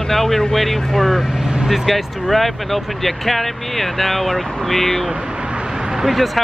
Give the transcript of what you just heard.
Now we're waiting for these guys to arrive and open the academy, and now we just have